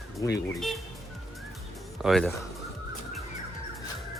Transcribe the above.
গুঁড়ি গুঁড়ি। ওই দেখো।